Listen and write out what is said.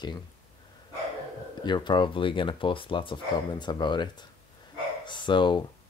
You're probably gonna post lots of comments about it. So.